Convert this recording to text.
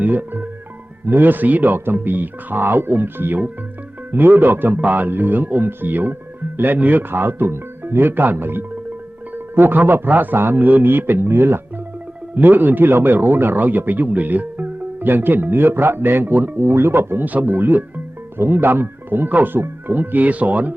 เนื้อสีดอกจำปีขาวอมเขียว เนื้อดอกจำปาเหลืองอมเขียว และเนื้อขาวตุ่นเนื้อก้านมะลิ พวกคำว่าพระสามเนื้อนี้เป็นเนื้อหลัก เนื้ออื่นที่เราไม่รู้นะเราอย่าไปยุ่งด้วยเลย อย่างเช่นเนื้อพระแดงกวนอูหรือว่าผงสบู่เลือด ผงดำผงข้าวสุกผงเกสร